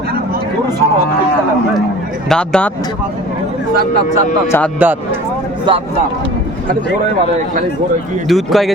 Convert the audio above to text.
দাঁত দাঁত? চার দাঁত। দুধ কয়?